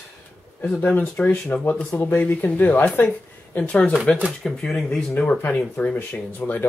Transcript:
Is a demonstration of what this little baby can do. I think in terms of vintage computing, these newer Pentium 3 machines, when they